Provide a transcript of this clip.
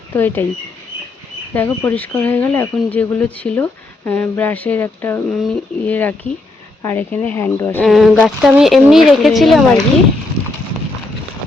তো এটাই দেখো পরিষ্কার হয়ে গেল। এখন যেগুলো ছিল ব্রাশের একটা আমি ইয়ে রাখি, আর এখানে হ্যান্ড ওয়াশ। গাছটা আমি এমনিই রেখেছিলাম আর কি।